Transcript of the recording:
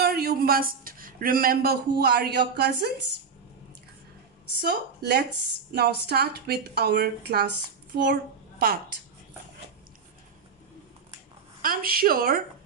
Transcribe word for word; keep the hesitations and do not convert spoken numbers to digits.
You must remember who are your cousins. So let's now start with our class four part. I'm sure.